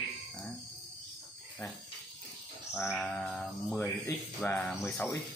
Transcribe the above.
Đấy. Đây. Và 10x và 16x.